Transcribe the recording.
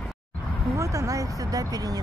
И вот она их сюда перенесла.